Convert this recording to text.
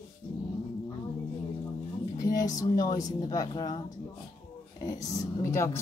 You can hear some noise in the background. It's my dog's.